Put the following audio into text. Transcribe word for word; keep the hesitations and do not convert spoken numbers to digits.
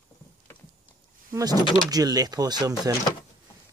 You must have rubbed your lip or something.